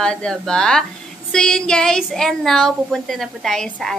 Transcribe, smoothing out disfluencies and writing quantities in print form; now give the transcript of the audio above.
Diba? So yun guys, and now pupunta na po tayo sa